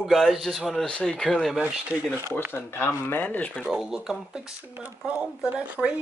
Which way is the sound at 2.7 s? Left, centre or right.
Left.